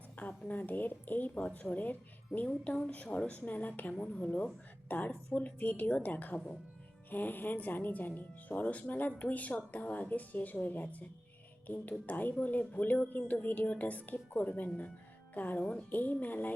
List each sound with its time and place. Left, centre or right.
0.2 s a woman's voice: left